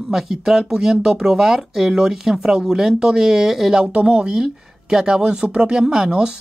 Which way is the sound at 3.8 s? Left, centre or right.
Right.